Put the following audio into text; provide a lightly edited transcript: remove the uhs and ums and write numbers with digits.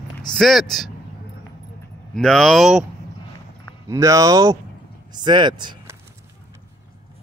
Sit. No. No. Sit.